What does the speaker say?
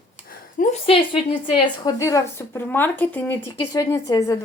Ну, все, сьогодні це я сходила в супермаркет, і не тільки сьогодні, це я за